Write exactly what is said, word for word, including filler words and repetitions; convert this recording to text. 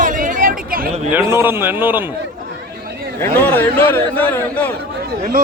എണ്ണൂറൊന്ന്, എണ്ണൂറൊന്ന്. എണ്ണൂറ്, എണ്ണൂറ്, എണ്ണൂറ്, എണ്ണൂറ്.